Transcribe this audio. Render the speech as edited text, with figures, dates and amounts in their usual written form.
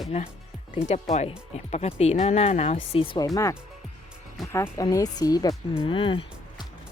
นะถึงจะปล่อยเนี่ยปกติหน้าหนาวสีสวยมาก นะคะตอนนี้สีแบบ